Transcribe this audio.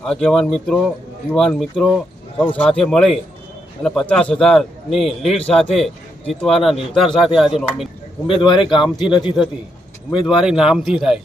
આગેવાન મિત્રો, યુવાન મિત્રો સૌ સાથે મળી અને 50,000ની લીડ સાથે જીતવાના નિર્ધાર સાથે આજે ઉમેદવારી ગામથી નથી થતી, ઉમેદવારી નામથી થાય.